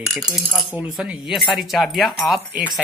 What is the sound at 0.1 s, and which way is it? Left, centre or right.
Speech, centre.